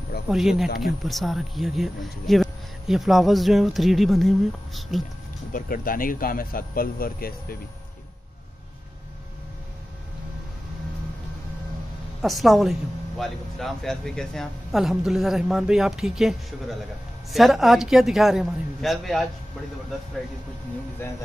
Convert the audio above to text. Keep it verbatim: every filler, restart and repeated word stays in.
और ये नेट के ऊपर सारा किया गया। ये ये फ्लावर्स जो है वो थ्री डी बने हुए हैं, खूबसूरत। ऊपर कटदाने का काम है, साथ पर्ल वर्क है इस पे भी। अस्सलाम वालेकुम। वालेकुम सलाम। फैज़ भाई कैसे हैं आप? अल्हम्दुलिल्लाह। रहमान भाई आप ठीक हैं? शुक्र अल्लाह का। सर आज क्या दिखा रहे हैं हमारे? फैज़ भाई आज बड़ी ज़बरदस्त वैरायटीज, कुछ न्यू डिज़ाइन।